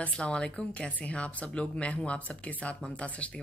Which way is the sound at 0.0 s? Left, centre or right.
Left.